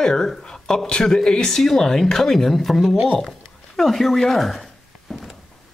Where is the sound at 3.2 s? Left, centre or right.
Centre.